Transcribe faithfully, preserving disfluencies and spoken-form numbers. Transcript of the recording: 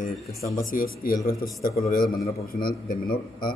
Que están vacíos y el resto se está coloreado de manera proporcional de menor a.